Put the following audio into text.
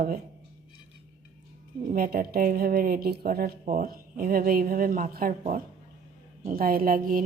হবে। ব্যাটারটা এইভাবে রেডি করার পর, এইভাবে মাখার পর গায়ে লাগিয়ে।